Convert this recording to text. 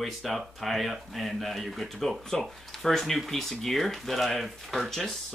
Waist up, tie up, and you're good to go. So first new piece of gear that I've purchased.